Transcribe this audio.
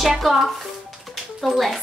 Check off the list.